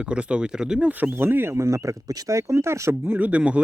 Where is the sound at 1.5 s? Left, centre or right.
Right.